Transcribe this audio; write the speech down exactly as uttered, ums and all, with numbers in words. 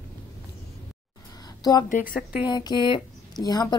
तो आप देख सकते हैं कि यहाँ पर।